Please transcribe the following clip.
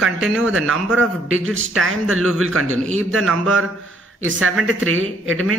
Continue the number of digits time the loop will continue. If the number is 73, it means